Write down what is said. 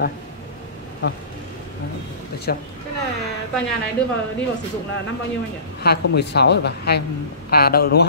Đây. Được chưa? Thế là tòa nhà này đi vào sử dụng là năm bao nhiêu anh nhỉ? 2016 và 2 à đâu đúng.